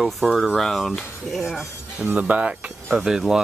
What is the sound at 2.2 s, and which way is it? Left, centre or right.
Speech, right.